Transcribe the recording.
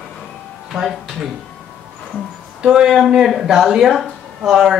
53। तो ये हमने डाल दिया और।